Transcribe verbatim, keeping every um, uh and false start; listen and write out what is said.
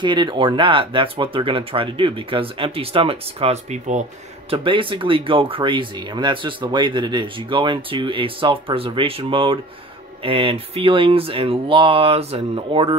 Or not, that's what they're gonna try to do, because empty stomachs cause people to basically go crazy. I mean, that's just the way that it is. You go into a self-preservation mode, and feelings and laws and order.